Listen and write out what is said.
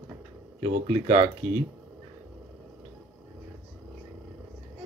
Eu vou clicar aqui.